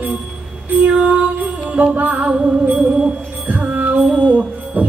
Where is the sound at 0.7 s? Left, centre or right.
Right.